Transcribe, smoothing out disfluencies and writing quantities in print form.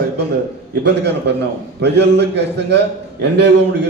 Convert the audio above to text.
ఇబ్బందికరమైన పరిణామం. ప్రజల్లో ఖచ్చితంగా ఎన్డీఏ గవర్నమెంట్.